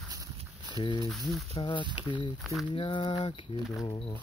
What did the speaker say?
手にかけてやけど。